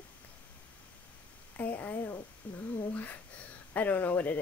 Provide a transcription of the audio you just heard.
I don't know. I don't know what it